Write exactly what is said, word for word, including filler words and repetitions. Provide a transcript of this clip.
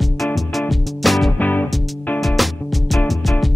(no speech)